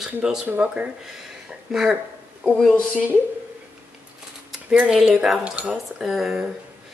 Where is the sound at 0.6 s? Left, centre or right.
Right.